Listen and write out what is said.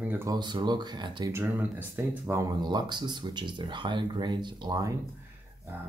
Having a closer look at a German estate, Waumen Luxus, which is their higher grade line.